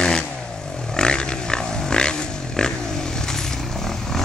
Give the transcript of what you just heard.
(no speech)